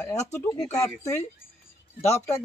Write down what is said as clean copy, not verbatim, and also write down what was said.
এতটুকু কাটতেই ডাবটা।